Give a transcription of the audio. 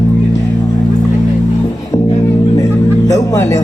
Ne, lou ma le.